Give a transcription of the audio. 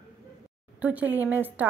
तो चलिए मैं स्टार्ट।